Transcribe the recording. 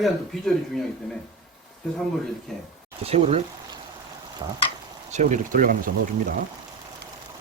또 비주얼이 중요하기 때문에 해산물을 이렇게 새우를 이렇게 돌려가면서 넣어줍니다.